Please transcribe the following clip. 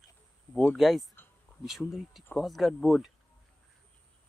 Board guys, খুবই সুন্দর একটি cross guard board.